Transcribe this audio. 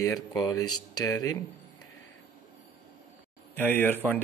Cholesterin. Now your phone.